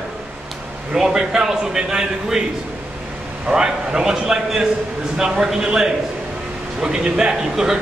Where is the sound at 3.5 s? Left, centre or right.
Centre.